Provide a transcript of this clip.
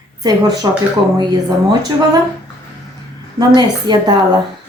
Цей горшок, в якому її замочувала. На низ я дала.